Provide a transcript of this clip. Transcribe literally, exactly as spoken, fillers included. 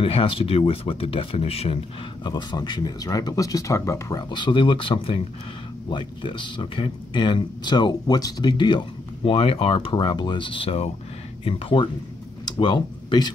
It has to do with what the definition of a function is, right? But let's just talk about parabolas. So they look something like this, okay? And so what's the big deal? Why are parabolas so important? Well, basically,